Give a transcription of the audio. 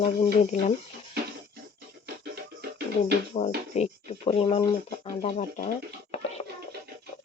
লবণ দিয়ে দিলাম। দিয়ে দিব অল্প একটু পরিমাণ মতো আদা বাটা।